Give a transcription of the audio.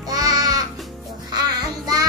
Kak Yohanda.